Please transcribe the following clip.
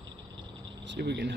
See if we can